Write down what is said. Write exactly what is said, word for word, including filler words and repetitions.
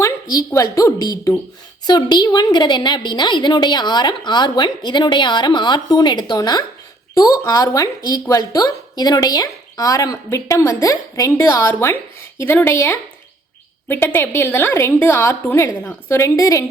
One equal to D two. So D ஒன்ங்கிறது என்ன அப்படின்னா இதனுடைய ஆரம் ஆர் ஒன், இதனுடைய ஆரம் ஆர் டூன்னு எடுத்தோன்னா two R one equal to இதனுடைய ஆரம் விட்டம் வந்து ரெண்டு ஆர் ஒன், இதனுடைய விட்டத்தை எப்படி எழுதலாம்? ரெண்டு ஆர் டூன்னு எழுதலாம். ஸோ ரெண்டு ரெண்டு.